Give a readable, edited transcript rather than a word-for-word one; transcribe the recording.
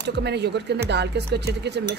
को मैंने योगर्ट के अंदर डाल के उसको अच्छे तरीके से मिक्स।